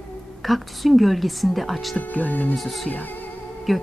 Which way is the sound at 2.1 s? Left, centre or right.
Left.